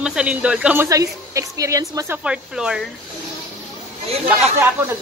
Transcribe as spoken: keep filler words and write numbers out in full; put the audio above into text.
Mo sa lindol, kamusta ang experience mo sa fourth floor? Kasi ako nag.